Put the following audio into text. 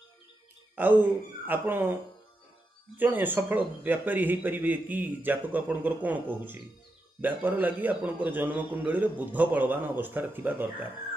ଆଉ ଆପଣ ଜଣେ ସଫଳ ବ୍ୟାପାରୀ ହେଇପାରିବେ କି? ଜାତକ ଆପଣଙ୍କର କ'ଣ କହୁଛି? ବ୍ୟାପାର ଲାଗି ଆପଣଙ୍କର ଜନ୍ମକୁଣ୍ଡଳୀରେ ବୁଧ ବଳବାନ ଅବସ୍ଥାରେ ଥିବା ଦରକାର।